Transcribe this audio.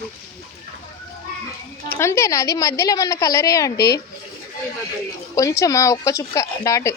అంతేనా? అది మధ్యలో ఏమన్నా కలరే అంటే కొంచెమా? ఒక్క చుక్క డాట్.